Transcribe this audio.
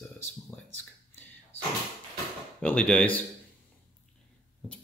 Smolensk. So, early days. It's